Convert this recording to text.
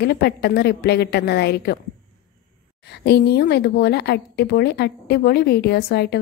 പെട്ടെന്ന് റിപ്ലൈ കിട്ടുന്നതായിരിക്കും. ഇനിയും ഇതുപോലെ അടിപൊളി അടിപൊളി വീഡിയോസുമായിട്ട്.